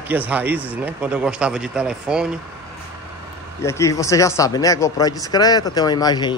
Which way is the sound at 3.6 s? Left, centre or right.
Centre.